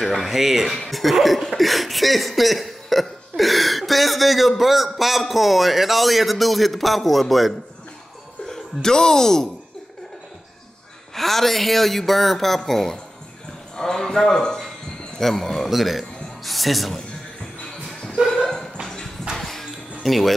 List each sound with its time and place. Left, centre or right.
0.0 s speech: centre
8.5 s speech: centre
11.1 s a man's voice: centre
18.3 s dog: centre
19.3 s music: centre
20.0 s speech: centre